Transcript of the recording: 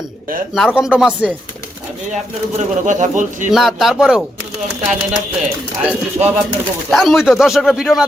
না, আর কম টম আছে? আমি আপনার উপরে কোনো কথা বলছি না, তারপরেও টানেন আপনি, আজকে সব আপনার কবুতর। টানমুই তো, দর্শকরা ভিডিও না।